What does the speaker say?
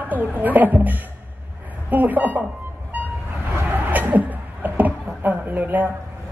ตูดกู มึงไม่ออก อ่ะหลุดแล้ว